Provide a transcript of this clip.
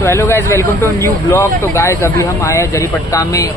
तो hello guys, welcome to new blog. तो guys अभी हम आए हैं जरीपटका में।